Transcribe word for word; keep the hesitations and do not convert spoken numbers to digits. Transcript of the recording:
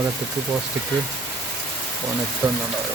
ഭാഗത്തേക്ക് പോസ്റ്റിക്ക് ഓനെത്തുന്നുണ്ട്.